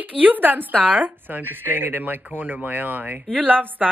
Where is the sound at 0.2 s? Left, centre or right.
Right.